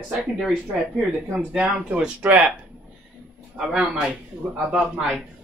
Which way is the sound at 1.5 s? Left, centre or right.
Centre.